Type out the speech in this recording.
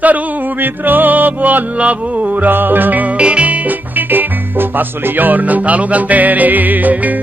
Mi trovo a lavorare. Passo li giorni in talo canteri.